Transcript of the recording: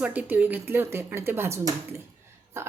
वाटी तीळ घेतले होते आणि ते भाजून घेतले.